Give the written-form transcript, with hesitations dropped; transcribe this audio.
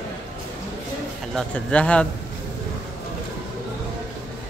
محلات الذهب.